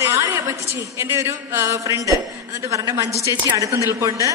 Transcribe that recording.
ആരെയാ പറ്റിച്ചേ? എന്റെ ഒരു ഫ്രണ്ട് എന്നിട്ട് പറഞ്ഞു, മഞ്ജു ചേച്ചി അടുത്ത് നിൽപ്പുണ്ട്.